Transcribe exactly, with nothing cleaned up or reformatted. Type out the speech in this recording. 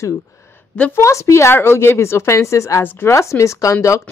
The force P R O gave his offences as gross misconduct.